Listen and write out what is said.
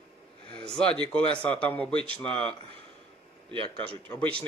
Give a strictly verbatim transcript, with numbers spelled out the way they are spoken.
Ззаді колеса там обична, як кажуть, обичний.